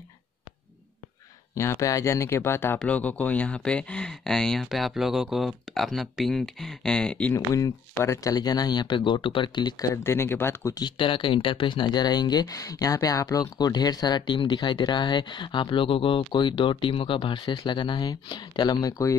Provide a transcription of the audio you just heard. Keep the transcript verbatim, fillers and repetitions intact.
यहाँ पे आ जाने के बाद आप लोगों को यहाँ पे यहाँ पे आप लोगों को अपना पिंक इन उन पर चले जाना है। यहाँ पे गो टू पर क्लिक कर देने के बाद कुछ इस तरह का इंटरफेस नजर आएंगे। यहाँ पे आप लोगों को ढेर सारा टीम दिखाई दे रहा है। आप लोगों को कोई दो टीमों का वर्सेस लगाना है। चलो मैं कोई।